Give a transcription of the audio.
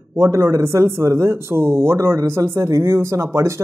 ஹோட்டலோட ரிசல்ட்ஸ் வருது. ஸோ ஹோட்டலோட ரிசல்ட்ஸை ரிவ்யூஸை நான் படிச்சுட்டு.